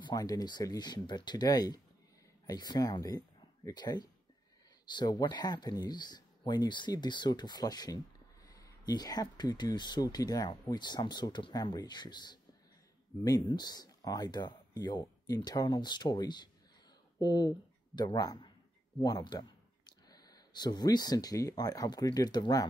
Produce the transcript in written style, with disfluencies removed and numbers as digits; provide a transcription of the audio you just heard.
Find any solution, but today I found it. Okay, so what happened is when you see this sort of flashing, you have to do sort it out with some sort of memory issues. Means either your internal storage or the RAM, one of them. So recently I upgraded the RAM.